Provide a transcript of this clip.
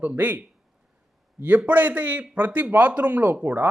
ఉంటుంది. ఎప్పుడైతే ఈ ప్రతి బాత్రూంలో కూడా